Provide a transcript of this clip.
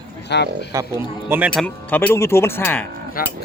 ครับ ครับผมโมเมนต์ทำไปลง YouTube มันซ่า ครับ